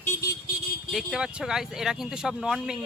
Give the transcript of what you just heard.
দেখতে পাচ্ছ গাইস, এরা কিন্তু সব নন।